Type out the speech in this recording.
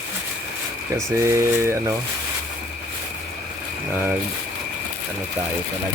Kasi ano, nag ano tayo talaga.